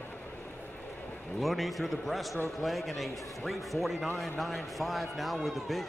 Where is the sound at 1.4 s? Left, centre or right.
Centre.